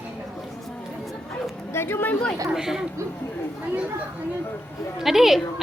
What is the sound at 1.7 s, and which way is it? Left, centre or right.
Speech, left.